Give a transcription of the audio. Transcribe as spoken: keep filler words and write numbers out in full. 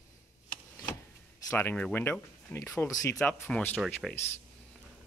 Sliding rear window, and you can fold the seats up for more storage space.